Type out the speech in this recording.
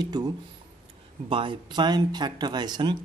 2 by prime factorization.